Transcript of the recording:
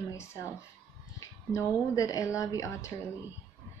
Myself. Know that I love you utterly.